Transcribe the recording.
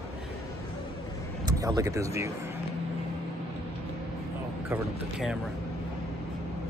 Y'all look at this view. Oh, covering up the camera.